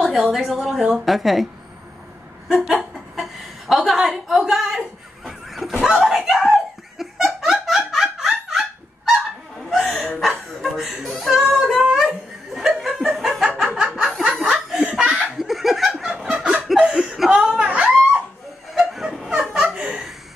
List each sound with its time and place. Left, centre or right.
0.1 s a woman's voice: centre
2.7 s chuckle: centre
5.9 s laughter: centre
9.7 s hiccup: centre
10.6 s a sound: centre
12.5 s laughter: centre
13.2 s a sound: centre
14.4 s laughter: centre
15.3 s laughter: centre
16.3 s a sound: centre
18.8 s laughter: centre